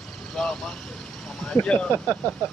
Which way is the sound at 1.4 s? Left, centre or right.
Centre.